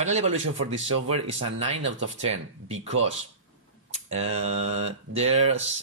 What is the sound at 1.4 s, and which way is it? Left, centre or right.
Speech, right.